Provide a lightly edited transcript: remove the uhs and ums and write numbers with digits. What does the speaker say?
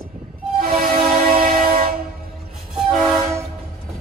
(no speech)